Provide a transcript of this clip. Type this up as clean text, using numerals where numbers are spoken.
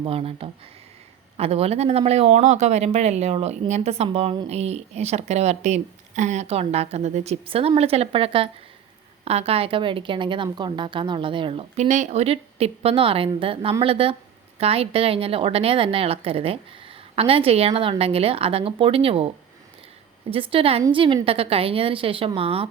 സംഭവമാണ് കേട്ടോ. അതുപോലെ തന്നെ നമ്മൾ ഈ ഓണമൊക്കെ വരുമ്പോഴല്ലേ ഉള്ളൂ ഇങ്ങനത്തെ സംഭവം, ഈ ശർക്കര വരട്ടിയും ഒക്കെ ഉണ്ടാക്കുന്നത്. ചിപ്സ് നമ്മൾ ചിലപ്പോഴൊക്കെ കായൊക്കെ മേടിക്കുകയാണെങ്കിൽ നമുക്ക് ഉണ്ടാക്കാമെന്നുള്ളതേ ഉള്ളൂ. പിന്നെ ഒരു ടിപ്പെന്ന് പറയുന്നത്, നമ്മളിത് കായ ഇട്ട് കഴിഞ്ഞാൽ ഉടനെ തന്നെ ഇളക്കരുതേ. അങ്ങനെ ചെയ്യണമെന്നുണ്ടെങ്കിൽ അതങ്ങ് പൊടിഞ്ഞു പോകും. ജസ്റ്റ് ഒരു 5 മിനിറ്റൊക്കെ കഴിഞ്ഞതിന് ശേഷം.